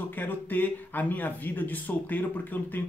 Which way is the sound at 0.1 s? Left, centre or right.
Left.